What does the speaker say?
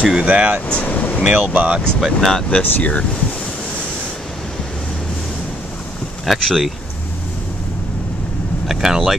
To that mailbox, but not this year. Actually, I kind of like